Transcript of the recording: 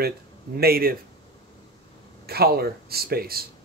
Native color space.